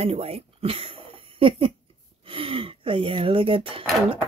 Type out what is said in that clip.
Anyway. But yeah, look at.